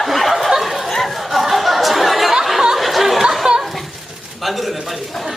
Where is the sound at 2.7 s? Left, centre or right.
Centre.